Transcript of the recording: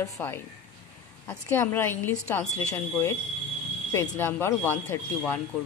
Fine. আজকে আমরা English translation বইয়ের পেজ নাম্বার 131 করব।